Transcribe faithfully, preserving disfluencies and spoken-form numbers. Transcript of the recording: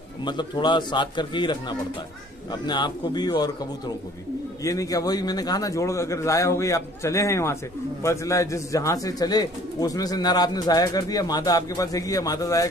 मतलब थोड़ा साथ करके ही रखना पड़ता है, अपने आप को भी और कबूतरों को भी। ये नहीं कि वही मैंने कहा ना, जोड़ अगर जाया हो गई, आप चले हैं वहां से, पता चला है जिस जहां से चले वो उसमें से नर आपने जाया कर दिया, मादा आपके पास है या मादा जाया।